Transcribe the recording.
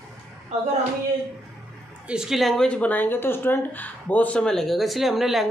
अगर हम ये इसकी लैंग्वेज बनाएंगे तो स्टूडेंट बहुत समय लगेगा, इसलिए हमने लैंग्वेज।